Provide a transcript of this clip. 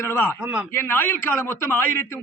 அல்லவா? என் ஆயுள் காலம் மொத்தம் 1000.